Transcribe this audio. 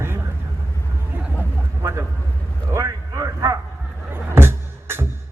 มันจะเฮ้ยเฮ้ย